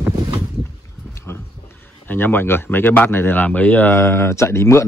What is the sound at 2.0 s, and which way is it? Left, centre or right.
Speech, left.